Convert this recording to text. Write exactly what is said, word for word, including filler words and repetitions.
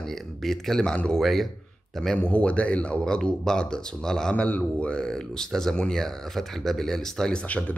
بيتكلم عن رواية، تمام، وهو ده اللي أورده بعض صناع العمل والأستاذة منيا فتح الباب اللي هي ال stylist عشان.